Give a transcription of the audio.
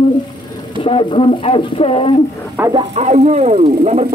Sagun FC ada Ayung nomor.